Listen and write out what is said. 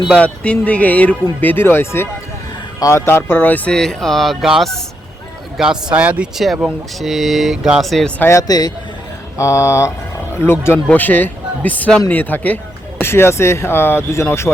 বা তিন দিকে এরকম বেদি রয়েছে। তারপরে রয়েছে গাছ, গাছ ছায়া দিচ্ছে এবং সে গাছের ছায়াতে লোকজন বসে বিশ্রাম নিয়ে থাকে। শুয়ে আছে দুজন অসহায়।